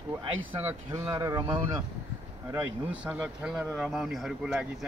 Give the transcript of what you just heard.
आइससँग खेल्न र रमाउन र हिउँसँग खेल्न र रमाउनेहरूको लागि चाहिँ।